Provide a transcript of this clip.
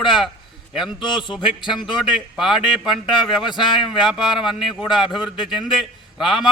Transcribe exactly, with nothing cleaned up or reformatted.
కూడా ఎంతో సుభిక్షంతో పాడి పంట, వ్యవసాయం, వ్యాపారం అన్నీ కూడా అభివృద్ధి చెంది రామ.